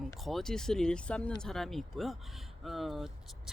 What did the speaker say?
거짓을 일삼는 사람이 있고요.